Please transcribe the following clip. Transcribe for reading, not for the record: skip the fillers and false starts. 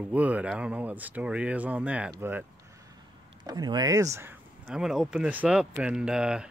Wood. I don't know what the story is on that, but anyways, I'm gonna open this up and